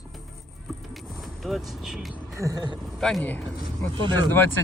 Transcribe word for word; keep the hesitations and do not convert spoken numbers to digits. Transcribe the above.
двадцять шість. Та ні, ну то десь двадцять.